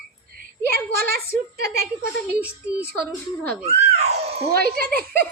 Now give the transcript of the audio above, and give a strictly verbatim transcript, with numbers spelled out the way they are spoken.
ইয়ার গলার সুরটা দেখি কত মিষ্টি সরু সুর হবে, ওইটা দেখে।